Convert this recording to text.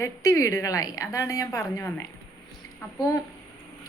ഇരട്ടി വീടുകളായി. അതാണ് ഞാൻ പറഞ്ഞു വന്നത്. അപ്പോൾ.